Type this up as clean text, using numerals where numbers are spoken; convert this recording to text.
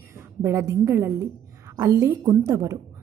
ಬೆಳದಿಂಗಳಲ್ಲಿ ಅಲ್ಲೇ ಕುಂತವರು.